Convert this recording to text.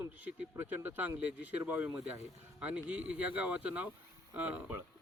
तुमची शेती प्रचंड चांगली आहे, जी शिरभावीमध्ये आहे आणि ही ह्या गावाचं नाव कटफळ.